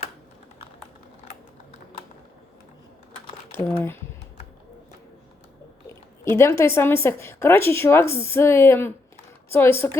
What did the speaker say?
Давай. Ідемо в той самий сектор. Коротше, чувак з цієї соки.